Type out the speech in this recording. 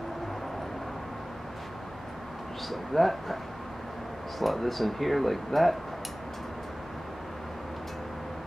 Just like that. Slot this in here like that.